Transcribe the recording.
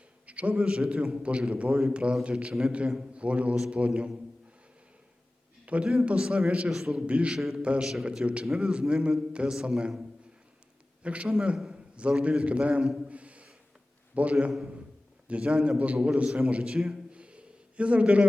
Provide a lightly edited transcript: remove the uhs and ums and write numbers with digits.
Щоби жити в Божій любові і правді, чинити волю Господню. Тоді він послав інших слуг більше від перших, а ті вчинили з ними те саме. Якщо ми завжди відкидаємо Боже діяння, Божу волю в своєму житті і завжди робимо